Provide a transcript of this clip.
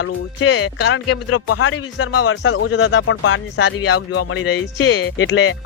ચાલુ છે, કારણ કે મિત્રો, પહાડી વિસ્તારમાં વરસાદ ઓછો થતા પણ પાણીની સારી એવી આવક જોવા મળી રહી છે. એટલે.